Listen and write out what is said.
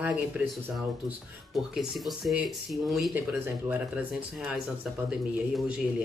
Paguem preços altos, porque se um item, por exemplo, era R$ 300 antes da pandemia e hoje ele